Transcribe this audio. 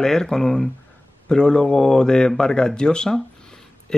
Leer con un prólogo de Vargas Llosa.